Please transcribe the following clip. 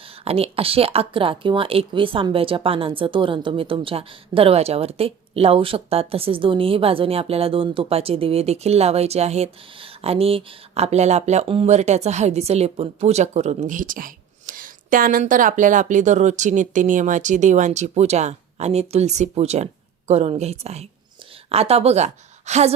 आणि असे 11 किंवा 21 आंब्याच्या पानांचं तोरण तुम्ही तुमच्या दरवाजावरती लावू शकता. तसेच दोन्हीही बाजूने आपल्याला 2 तुपाचे दिवे देखील लावायचे आहेत आणि आपल्याला आपल्या उंबरट्याचं हळदीचं लेपून पूजा करून घ्यायची आहे. त्यानंतर आपल्याला आपली दररोजची नित्यनियमाची देवांची पूजा आणि तुलसी पूजन करून घ्यायचं आहे. आता बघा, हा जो